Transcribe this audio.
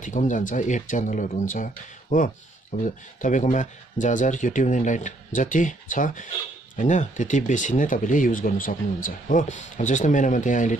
पनि जान्छ, 8 च्यानलहरू हुन्छ हो। अब तपाईँकोमा जाजर यो ट्युनिङ लाइट जति छ हैन त्यति बेसी नै तपाईँले युज गर्नु सक्नुहुन्छ हो। अब जस्तो मेरोमा त्यहाँ अहिले।